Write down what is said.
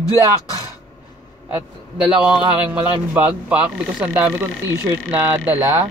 Black! At dala ko ang aking malaking backpack because ang dami kong t-shirt na dala.